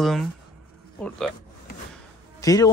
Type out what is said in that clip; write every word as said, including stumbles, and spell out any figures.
Burada deri.